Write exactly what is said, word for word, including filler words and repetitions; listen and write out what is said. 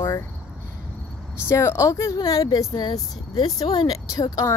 So Olga's went out of business. This one took on.